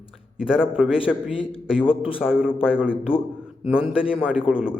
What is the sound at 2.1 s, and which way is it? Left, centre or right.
Speech, centre.